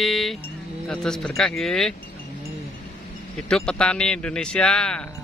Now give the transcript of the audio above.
Dados berkah nggih. Hidup petani Indonesia.